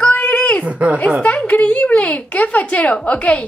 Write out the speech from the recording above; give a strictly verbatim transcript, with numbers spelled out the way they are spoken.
Iris! ¡Está increíble! ¡Qué fachero! Ok,